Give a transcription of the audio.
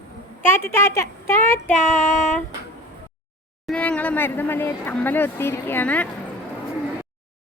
ടാറ്റ ടാറ്റ ടാറ്റ. ഞങ്ങൾ മരുതമല അമ്പലം എത്തിയിരിക്കുകയാണ്.